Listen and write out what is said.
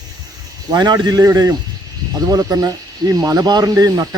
വയനാട് ജില്ലയുടെയും അതുപോലെ തന്നെ ഈ മലബാറിന്റെയും.